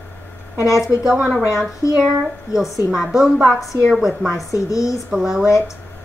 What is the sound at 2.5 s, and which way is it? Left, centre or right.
Speech, left.